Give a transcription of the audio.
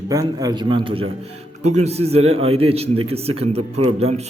Ben Ercüment Hoca. Bugün sizlere aile içindeki sıkıntı, problem,